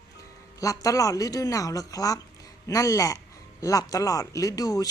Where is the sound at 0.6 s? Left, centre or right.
Left.